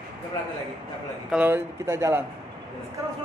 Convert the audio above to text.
Lagi. Kalau kita jalan. Sekarang.